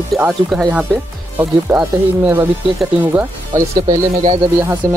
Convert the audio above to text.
आ चुका है यहाँ पे और गिफ्ट आते ही मैं अभी केक कटिंग होगा। और इसके पहले मैं गाइस अभी यहाँ से मैं।